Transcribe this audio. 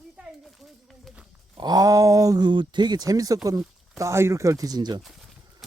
아, 그 되게 재밌었겠다 이렇게 할 테 진짜.